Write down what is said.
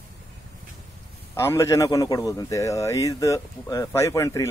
ಆಮ್ಲಜನಕವನ್ನು ಕೊಡ್ಬೋದಂತೆ. 5.3.